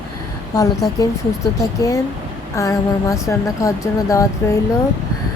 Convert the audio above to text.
ভালো থাকেন, সুস্থ থাকেন। আর আমার মাছ রান্না খাওয়ার জন্য দাওয়াত রইল।